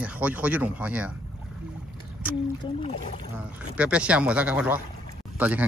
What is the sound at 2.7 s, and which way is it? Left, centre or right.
Speech, centre.